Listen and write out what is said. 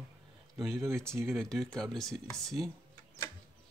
Donc je vais retirer les deux câbles ici.